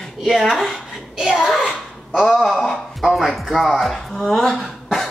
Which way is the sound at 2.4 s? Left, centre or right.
Centre.